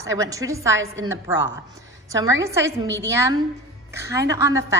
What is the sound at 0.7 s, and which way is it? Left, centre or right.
Speech, right.